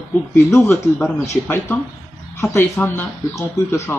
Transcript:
بلغة البرمجة Python حتى يفهمنا الكمبيوتر شو.